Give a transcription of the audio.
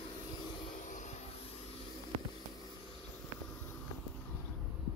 (no speech)